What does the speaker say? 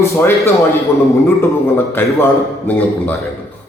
സ്വായത്തമാക്കിക്കൊണ്ട് മുന്നോട്ട് പോകുന്ന കഴിവാണ് നിങ്ങൾക്കുണ്ടാകേണ്ടത്.